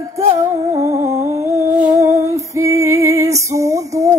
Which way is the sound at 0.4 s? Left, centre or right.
Centre.